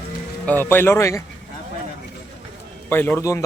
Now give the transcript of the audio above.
पहिला रो आहे का? पहिल्यावर दोन.